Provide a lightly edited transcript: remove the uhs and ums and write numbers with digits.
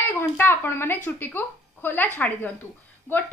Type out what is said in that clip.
ଘଣ୍ଟା ଆପଣମାନେ ଚୁଟିକୁ ଖୋଲା ଛାଡ଼ି ଦିଅନ୍ତୁ। ଗୋଟେ।